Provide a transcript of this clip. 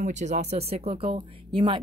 which is also cyclical, you might